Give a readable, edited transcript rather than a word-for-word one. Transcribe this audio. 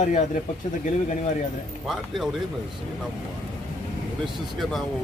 ಆದ್ರೆ, ಪಕ್ಷದ ಗೆಲುವಿಗೆ ಅನಿವಾರ್ಯ ಆದ್ರೆ? ಪಾರ್ಟಿ ಅವ್ರೇನು, ನಮ್ಮ ಮಿನಿಸ್ಟರ್ಸ್ಗೆ ನಾವು.